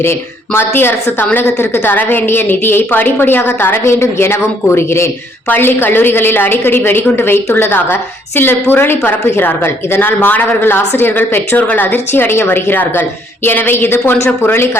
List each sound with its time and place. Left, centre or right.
0.0 s a woman's voice: left